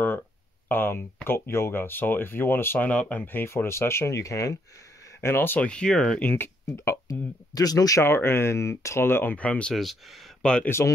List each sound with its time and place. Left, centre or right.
0.7 s speech: left
5.2 s speech: left
5.7 s speech: centre; by 7.0 s left
7.1 s speech: left
8.0 s speech: left; by 9.8 s centre
9.8 s speech: centre
10.4 s speech: centre